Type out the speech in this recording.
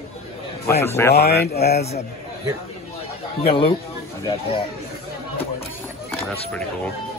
I am blind as a... Here. You got a loupe? I got that. That's pretty cool.